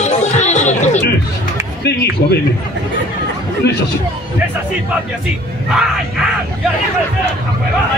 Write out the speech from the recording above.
No es. Ven, hijo, ven, ven. No es así. Es así, papi, así. ¡Ay, ay! Ya deja de ser la huevada.